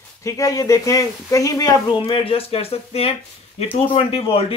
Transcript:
ठीक है। ये देखें, कहीं भी आप रूम में एडजस्ट कर सकते हैं। ये 220 वोल्टेज।